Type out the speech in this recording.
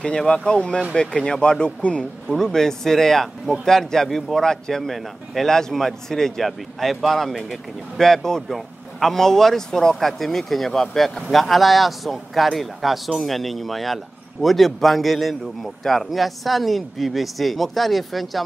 Kɛɲɛbakaw mɛn bɛ Kɛɲɛba dɔn kunu, olu bɛ n seereya. Moctar Jaabi bɔra cɛ mɛn na, Elhaji Madisire Jaabi, a ye baara mɛn kɛ Kɛɲɛba, bɛɛ b'o dɔn. A ma wari sɔrɔ ka tɛmɛ Kɛɲɛba bɛɛ kan, nka Ala y'a sɔn kari la, k'a sɔn ŋaniya ɲumanya la. O de bangelen don Moctar. Nka sani bi bɛ se, Moctar ye fɛn caman.